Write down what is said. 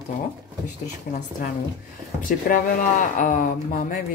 To, když trošku na stranu, připravila, máme.